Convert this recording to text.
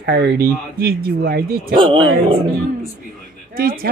Party. You are the top party.